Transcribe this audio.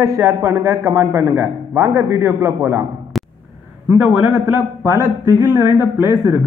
Share பண்ணுங்க, comment பண்ணுங்க. வாங்க வீடியோக்குள்ள போலாம். இந்த உலகத்துல பல திகில் நிறைந்த பிளேஸ் இருக்கு.